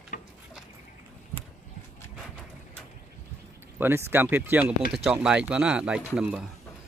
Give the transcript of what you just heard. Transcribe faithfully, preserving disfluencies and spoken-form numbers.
បាទនេះសកម្មភាពជាងកំពុងតែចងដែកបាទណាដែកធ្នឹមបាទ។